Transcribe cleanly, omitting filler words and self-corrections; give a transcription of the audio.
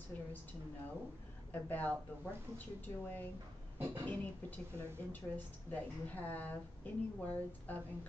Listeners to know about the work that you're doing, any particular interest that you have, any words of encouragement.